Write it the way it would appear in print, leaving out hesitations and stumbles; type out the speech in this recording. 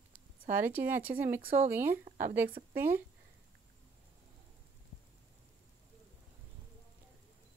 सारी चीज़ें अच्छे से मिक्स हो गई हैं, आप देख सकते हैं।